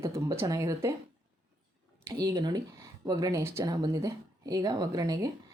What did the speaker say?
ತುಂಬ ಚೆನ್ನಾಗಿರುತ್ತೆ. ಈಗ ನೋಡಿ, ಒಗ್ಗರಣೆ ಎಷ್ಟು ಚೆನ್ನಾಗಿ ಬಂದಿದೆ. ಈಗ ಒಗ್ಗರಣೆಗೆ.